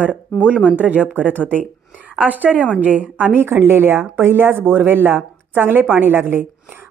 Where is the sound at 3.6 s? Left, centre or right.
Right.